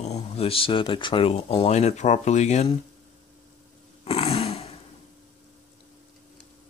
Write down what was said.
As I said, I try to align it properly again.